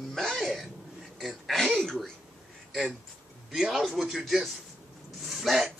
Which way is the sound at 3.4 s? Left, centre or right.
Centre.